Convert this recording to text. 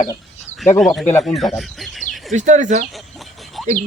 দেখো বাপু বেলা কোন জায়গা, বুঝতে পারিস?